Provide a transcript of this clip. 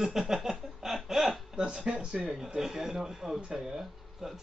That's Ezio, you dickhead, not Altair.